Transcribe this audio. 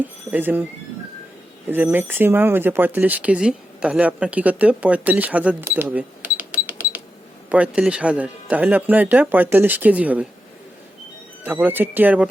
এই যে ম্যাক্সিমাম এই যে 45 কেজি, তাহলে আপনার কী করতে হবে, 45,000 দিতে হবে, 45,000, তাহলে আপনার এটা 45 কেজি হবে। তারপর হচ্ছে টিয়ার।